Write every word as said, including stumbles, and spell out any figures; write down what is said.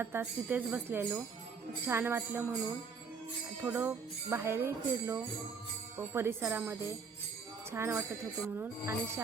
तास तिथेच बसलेलो, छान वाटलं म्हणून थोडं बाहेरही फिरलो परिसरामध्ये, छान वाटत होतं म्हणून. आणि.